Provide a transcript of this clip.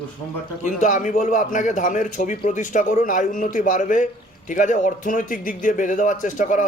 কিন্তু আমি বলবো আপনাকে ধামের ছবি প্রতিষ্ঠা করুন, আয় উন্নতি বাড়বে, ঠিক আছে। অর্থনৈতিক দিক দিয়ে বেঁধে দেওয়ার চেষ্টা করা।